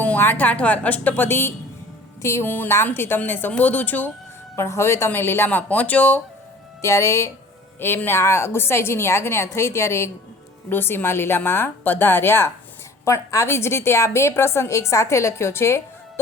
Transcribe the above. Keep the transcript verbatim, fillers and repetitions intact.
હું આઠ આઠ વાર અષ્ટપદીથી હું નામથી તમને સંબોધું છું, પણ હવે તમે લીલામાં પહોંચો. ત્યારે એમને આ ગુસાઈજીની આજ્ઞા થઈ ત્યારે એક ડોશીમાં લીલામાં પધાર્યા. પણ આવી જ રીતે આ બે પ્રસંગ એક સાથે લખ્યો છે.